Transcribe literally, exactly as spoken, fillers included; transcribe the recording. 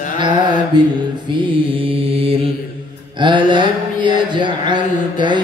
Ashabil fil alam yaj'al.